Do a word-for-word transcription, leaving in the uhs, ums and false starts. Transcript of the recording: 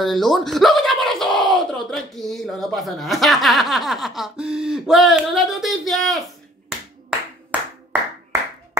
El lunes, ¡lo escuchamos nosotros! Tranquilo, no pasa nada. Bueno, las noticias.